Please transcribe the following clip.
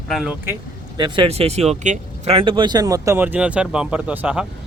Okay, left side chassis okay, front position మొత్తం original sir, బంపర్తో సహా.